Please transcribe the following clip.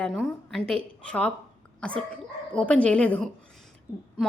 అంటే షాప్ అసలు ఓపెన్ చేయలేదు.